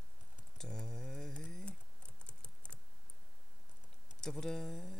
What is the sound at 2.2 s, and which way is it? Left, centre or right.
Typing, centre.